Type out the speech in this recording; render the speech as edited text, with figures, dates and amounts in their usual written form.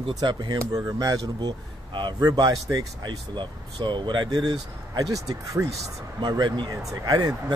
Type of hamburger imaginable. Ribeye steaks, I used to love them. So what I did is I just decreased my red meat intake. I didn't.